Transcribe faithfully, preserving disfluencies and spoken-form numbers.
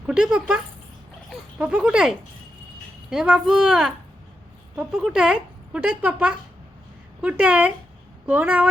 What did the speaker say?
कुठे पप्पा? पप्पा कुठे आहे? हे बाबू, पप्पा कुठे आहेत? कुठे आहेत पप्पा? कुठे आहे? कोण आवाज?